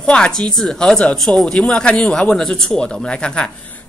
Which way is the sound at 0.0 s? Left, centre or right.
Centre.